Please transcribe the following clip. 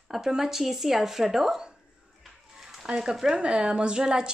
அப்புறமா சீசி அல்ஃப்ரெடோ, அதுக்கப்புறம் மொசரலா.